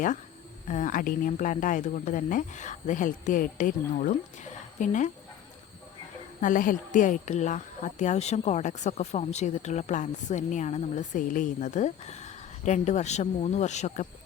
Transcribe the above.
Adenium plant ആയതുകൊണ്ട് തന്നെ അത് ഹെൽത്തി ആയിട്ട് ഇരുന്നോളും. പിന്നെ നല്ല ഹെൽത്തി ആയിട്ടുള്ള അത്യാവശ്യം കോഡക്സ് ഒക്കെ ഫോം ചെയ്തിട്ടുള്ള പ്ലാന്റ്സ് തന്നെയാണ് നമ്മൾ സെയിൽ ചെയ്യുന്നത്. 2 വർഷം 3 വർഷമൊക്കെ.